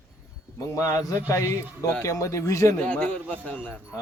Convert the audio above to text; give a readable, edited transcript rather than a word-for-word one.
मग माझं काही डोक्यामध्ये व्हिजन आहे. गादीवर बसवणार.